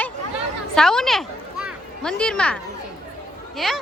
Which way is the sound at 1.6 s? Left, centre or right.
Centre.